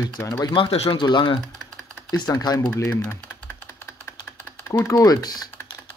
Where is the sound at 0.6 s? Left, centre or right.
Left.